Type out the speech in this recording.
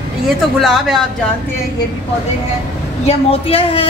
ये तो गुलाब है, आप जानते हैं, ये भी पौधे हैं। यह मोतिया है।